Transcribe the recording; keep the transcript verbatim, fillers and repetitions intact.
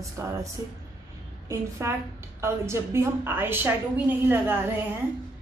Mascara से। In fact जब भी हम आई शेडो भी नहीं लगा रहे हैं।